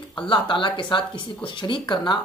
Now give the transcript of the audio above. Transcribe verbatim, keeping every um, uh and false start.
अल्लाह ताला के साथ किसी को शरीक करना।